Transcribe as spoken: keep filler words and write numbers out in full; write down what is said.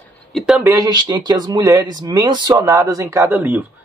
E também a gente tem aqui as mulheres mencionadas em cada livro.